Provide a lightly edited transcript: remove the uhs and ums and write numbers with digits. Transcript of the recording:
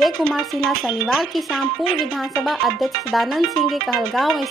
कुमार सिन्हा शनिवार की शाम पूर्व विधानसभा अध्यक्ष सदानंद सिंह के कहलगांव।